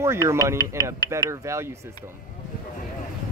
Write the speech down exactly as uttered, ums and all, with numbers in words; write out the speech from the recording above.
Your money in a better value system.